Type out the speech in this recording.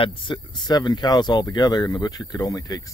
Had 7 cows altogether, and the butcher could only take